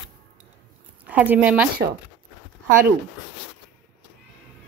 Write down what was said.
Hajime masho. Haru.